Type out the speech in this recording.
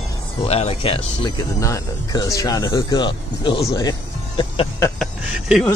Little alley cat slick at the night, cuz trying to hook up. You know what I'm saying? He was.